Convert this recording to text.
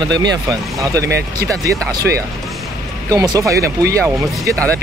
这个面粉，然后这里面鸡蛋直接打碎啊，跟我们手法有点不一样，我们直接打在。